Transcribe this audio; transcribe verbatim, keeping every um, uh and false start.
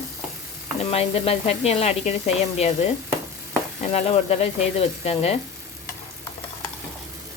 நம்ம இந்த மாதிரி சட்னியெல்லாம் அடிக்கடி செய்ய முடியாது. அதனால் ஒரு தடவை செய்து வச்சுக்கோங்க.